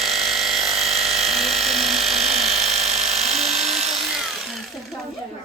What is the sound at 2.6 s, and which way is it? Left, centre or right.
Electric toothbrush, centre.